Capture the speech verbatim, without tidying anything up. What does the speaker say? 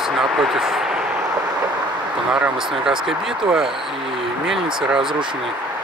Напротив панорамы Сталинградская битва и мельницы разрушены.